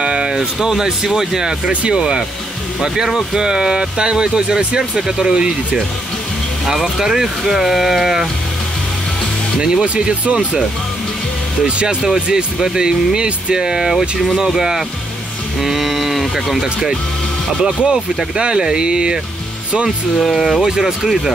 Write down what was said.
Что у нас сегодня красивого? Во-первых, оттаивает озеро Сердце, которое вы видите. А во-вторых, на него светит солнце. То есть часто вот здесь, в этом месте, очень много, как вам так сказать, облаков и так далее. И солнце, озеро скрыто.